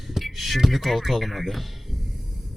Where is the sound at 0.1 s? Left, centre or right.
Centre.